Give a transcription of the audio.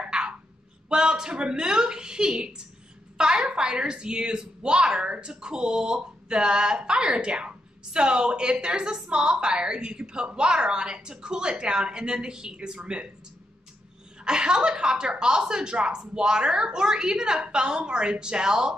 Out? Well, to remove heat, firefighters use water to cool the fire down. So if there's a small fire, you can put water on it to cool it down, and then the heat is removed. A helicopter also drops water or even a foam or a gel.